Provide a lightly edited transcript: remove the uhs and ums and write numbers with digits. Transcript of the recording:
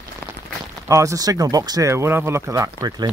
Oh, there's a signal box here. We'll have a look at that quickly.